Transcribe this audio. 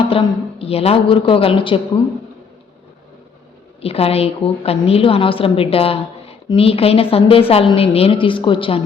మాత్రం ఎలా ఊరుకోగలను చెప్పు. ఇక నీకు కన్నీళ్ళు అనవసరం బిడ్డా. నీకైన సందేశాలని నేను తీసుకువచ్చాను.